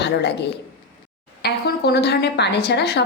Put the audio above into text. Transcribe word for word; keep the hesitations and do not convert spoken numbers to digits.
ভালো লাগে। এখন কোনো ধরনের পানি ছাড়া সব।